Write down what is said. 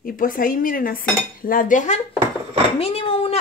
Y pues ahí miren así, las dejan mínimo una